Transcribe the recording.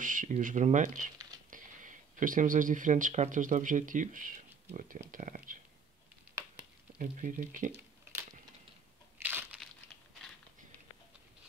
E os vermelhos. Depois temos as diferentes cartas de objetivos. Vou tentar abrir aqui.